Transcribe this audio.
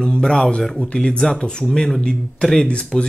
Un browser utilizzato su meno di 3 dispositivi.